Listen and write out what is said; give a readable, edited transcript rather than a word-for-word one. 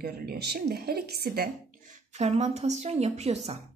Görülüyor. Şimdi her ikisi de fermantasyon yapıyorsa.